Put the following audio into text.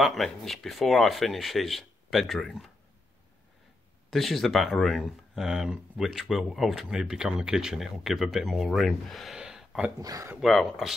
That means before I finish his bedroom, this is the back room, which will ultimately become the kitchen. It will give a bit more room. I